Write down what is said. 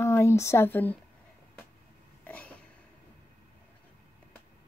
9, 7.